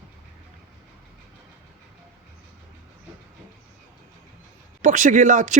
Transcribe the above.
पक्ष गेला.